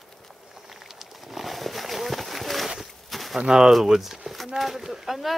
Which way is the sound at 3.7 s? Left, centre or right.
Centre.